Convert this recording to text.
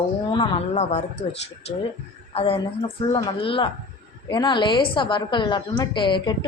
ப்ரௌனாக நல்லா வறுத்து வச்சுக்கிட்டு அதை என்ன ஃபுல்லாக நல்லா, ஏன்னா லேசாக வறுக்கல் இல்லாட்டிலுமே கெட்டு.